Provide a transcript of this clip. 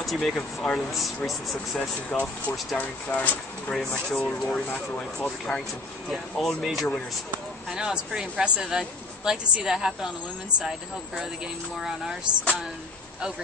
What do you make of Ireland's recent success in golf? Of course, Darren Clarke, Graham McDowell, Rory McIlroy and Padraig Harrington, all major winners. I know, it's pretty impressive. I'd like to see that happen on the women's side to help grow the game more on ours, over.